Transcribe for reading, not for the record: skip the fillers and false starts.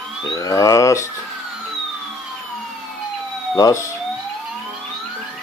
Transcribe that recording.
Juist. Los.